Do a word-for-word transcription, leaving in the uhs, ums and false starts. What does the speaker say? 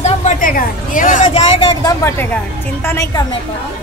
एकदम बटेगा, ये वाला जाएगा एकदम बटेगा, चिंता नहीं करने को।